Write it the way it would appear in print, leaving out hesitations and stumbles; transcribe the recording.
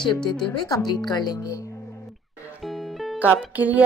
Shape देते हुए complete कर लेंगे। कप के लिए।